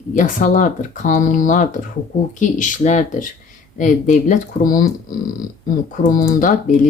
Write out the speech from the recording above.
Yasalardır, kanunlardır, hukuki işlerdir. Devlet kurumunda belirli.